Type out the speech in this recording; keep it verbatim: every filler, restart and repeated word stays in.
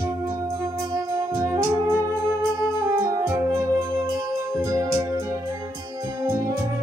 (no speech)